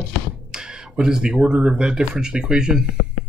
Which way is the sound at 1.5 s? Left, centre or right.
Right.